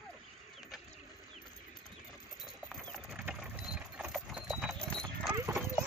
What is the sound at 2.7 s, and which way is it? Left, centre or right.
Clip-clop, centre.